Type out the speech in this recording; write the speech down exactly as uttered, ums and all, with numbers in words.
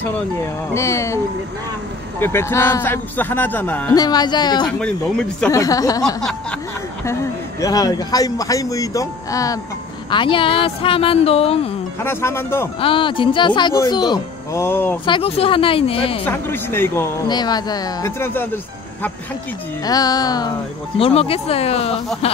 천 원이에요. 네. 그 베트남 아. 쌀국수 하나잖아. 네, 맞아요. 이게 장모님 너무 비싸다고. 야, 이거 hai hai mươi đồng? 아, 아니야, 사만 동. 하나 사만 동. 아, 진짜 쌀국수. 어, 쌀국수 하나이네. 쌀국수 한 그릇이네 이거. 네, 맞아요. 베트남 사람들 밥 한 끼지. 아, 아, 이거 어떻게 뭘 사 먹어. 먹겠어요.